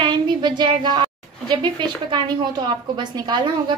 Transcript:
Time भी बच जाएगा। जब भी फ़िश पकानी हो तो आपको बस निकालना होगा।